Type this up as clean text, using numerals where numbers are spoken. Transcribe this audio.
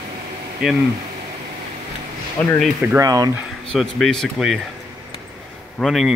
In underneath the ground, so it's basically running